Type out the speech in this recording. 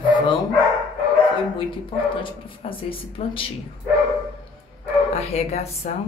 Vão foi muito importante para fazer esse plantio. A regação.